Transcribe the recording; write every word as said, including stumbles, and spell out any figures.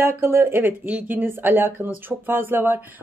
Alakalı evet ilginiz, alakanız çok fazla var.